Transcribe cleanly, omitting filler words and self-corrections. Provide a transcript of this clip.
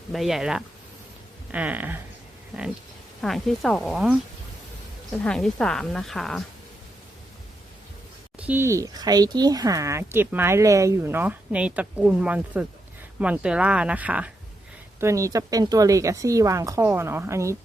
ใบใหญ่ละ กระถางที่สอง กระถางที่สามนะคะ ที่ใครที่หาเก็บไม้แลอยู่เนาะในตระกูลมอนเตอร่านะคะ ตัวนี้จะเป็นตัวเลกาซี่วางข้อเนาะอันนี้